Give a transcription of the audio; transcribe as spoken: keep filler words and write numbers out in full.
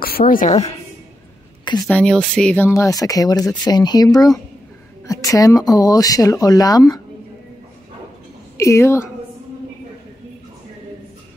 Further, because then you'll see even less. Okay, what does it say in Hebrew? אתם אורו של עולם, עיר.